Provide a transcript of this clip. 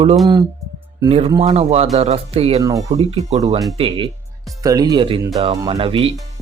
ಕುಳುಂ ನಿರ್ಮಾಣವಾದ ರಸ್ತೆಯನ್ನು ಹುಡುಕಿಕೊಡುವಂತೆ ಸ್ಥಳೀಯರಿಂದ ಮನವಿ.